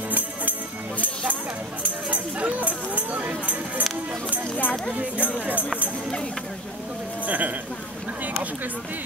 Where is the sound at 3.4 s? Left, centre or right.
Right.